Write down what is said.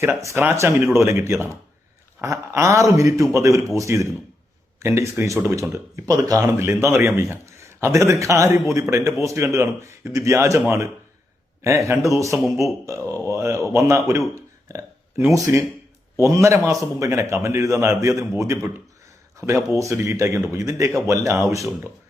Scratch ആ മിനിറ്റിലൂടെ വല്ലതും കിട്ടിയതാണ്. 6 മിനിറ്റ് മുമ്പ് അദ്ദേഹം ഒരു പോസ്റ്റ് ചെയ്തിരുന്നു എന്റെ ഈ സ്ക്രീൻഷോട്ട് വെച്ചോണ്ട്. ഇപ്പം അത് കാണുന്നില്ല, എന്താണെന്നറിയാൻ വയ്യ. അദ്ദേഹത്തിന് കാര്യം ബോധ്യപ്പെടാം. എന്റെ പോസ്റ്റ് കണ്ടു കാണും, ഇത് വ്യാജമാണ്. 2 ദിവസം മുമ്പ് വന്ന ഒരു ന്യൂസിന് 1.5 മാസം മുമ്പ് എങ്ങനെ കമന്റ് എഴുതാന്ന് അദ്ദേഹത്തിന് ബോധ്യപ്പെട്ടു. അദ്ദേഹം പോസ്റ്റ് ഡിലീറ്റ് ആക്കിക്കൊണ്ട് പോയി. ഇതിന്റെയൊക്കെ വല്ല ആവശ്യമുണ്ടോ?